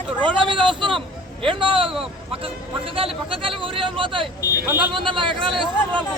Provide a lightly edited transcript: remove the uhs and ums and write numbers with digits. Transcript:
రోడ్ల మీద వస్తున్నాం. ఏంటో పక్కకాలి ఊరి పోతాయి, వందల వందల ఎకరాలు వేసుకున్నారు.